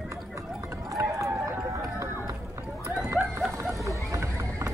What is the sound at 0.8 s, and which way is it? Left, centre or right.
Run, right.